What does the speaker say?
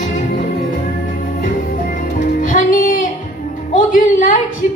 Hani o günler ki.